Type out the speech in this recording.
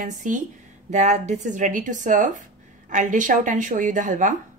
Can see that this is ready to serve. I'll dish out and show you the halwa.